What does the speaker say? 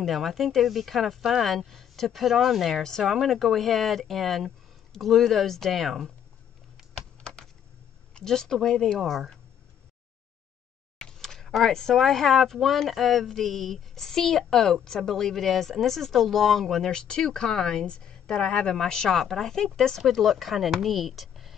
Them. I think they would be kind of fun to put on there. So I'm going to go ahead and glue those down just the way they are. All right, so I have one of the sea oats, I believe it is, and this is the long one. There's two kinds that I have in my shop, but I think this would look kind of neat.